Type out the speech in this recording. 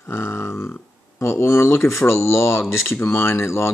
Well, when we're looking for a log, just keep in mind that log